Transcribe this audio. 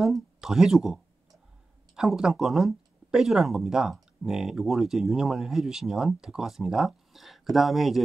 더해주고 한국당 거는 빼주라는 겁니다. 네, 요거를 이제 유념을 해주시면 될 것 같습니다. 그 다음에 이제